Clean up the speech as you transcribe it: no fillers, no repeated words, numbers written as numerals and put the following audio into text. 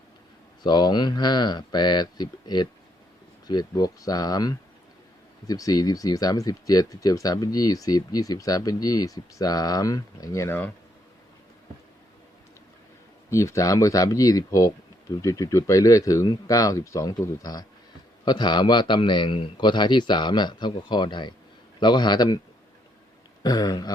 2 5 8 11 11บวก3 14 14 3เป็น17 17 3เป็น20 20 3เป็น23อย่างเงี้ยเนาะ23บวก3เป็น26จุดจุดจุดจุดไปเรื่อยถึง92ตัวสุดท้าย เขาถามว่าตำแหน่งควอไทล์ที่3อ่ะเท่ากับข้อใด เราก็หาตำ